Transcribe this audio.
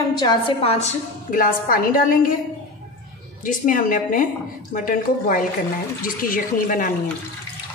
हम 4 से 5 गिलास पानी डालेंगे, जिसमें हमने अपने मटन को बॉईल करना है, जिसकी यखनी बनानी है।